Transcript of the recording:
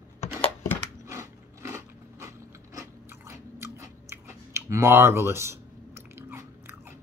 Marvelous.